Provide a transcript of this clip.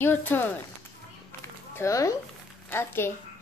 Your turn. Turn? Okay.